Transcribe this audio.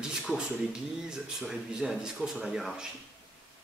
Discours sur l'Église se réduisait à un discours sur la hiérarchie.